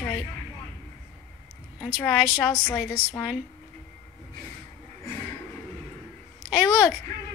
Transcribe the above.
Right. That's right, I shall slay this one. Hey, look!